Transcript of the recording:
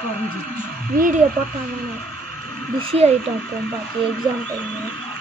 Video போட்டான் தானே, busy ஆகிட்டோம். இப்போ பார்த்து எக்ஸாம் டைமு.